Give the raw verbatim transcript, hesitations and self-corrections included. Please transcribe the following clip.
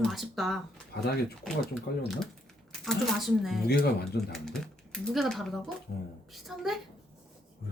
아쉽다. 바닥에 초코가 좀 깔렸나? 아, 좀 아쉽네. 무게가 완전 다른데? 무게가 다르다고? 어. 비슷한데?